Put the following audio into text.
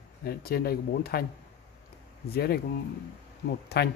Đấy, trên đây có 4 thanh, dưới đây có một thanh.